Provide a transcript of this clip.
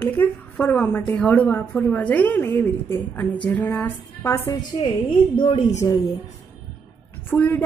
એટલે કે ફરવા માટે, હળવા ફરવા જઈએ ને એવી રીતે. અને ઝરણા પાસે છે એ દોડી જઈએ. ફૂલ.